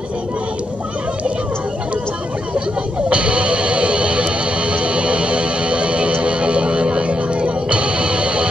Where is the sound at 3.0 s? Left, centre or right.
Right.